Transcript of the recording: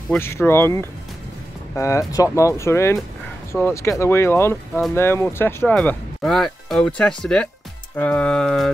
We're strong. Top mounts are in, so let's get the wheel on and then we'll test drive her. Right, we tested it and